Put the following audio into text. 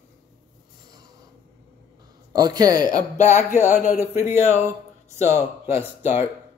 Okay, I'm back at another video, so let's start.